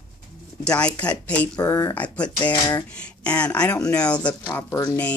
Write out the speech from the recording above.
Die cut paper I put there, and I don't know the proper name.